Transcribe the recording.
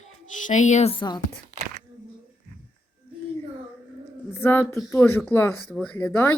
Ще є зад. Зад тут теж класно виглядає.